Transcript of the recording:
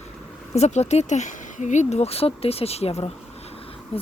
Заплатити від 200 тисяч євро.